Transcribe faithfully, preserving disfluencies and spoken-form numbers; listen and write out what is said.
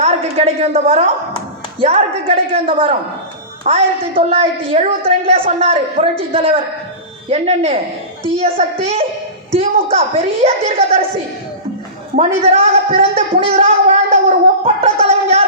யாருக்கு கிடைக்கும் இந்த வரம்? யாருக்கு கிடைக்கும் இந்த வரம்? ஆயிரத்தி தொள்ளாயிரத்தி எழுபத்தி ரெண்டுல சொன்னாரு புரட்சி தலைவர். என்னன்னு? தீய சக்தி திமுக பெரிய தீர்க்கதரிசி, மனிதராக பிறந்து புனிதராக வாழ்ந்த ஒரு ஒப்பற்ற தலைவன் யார்?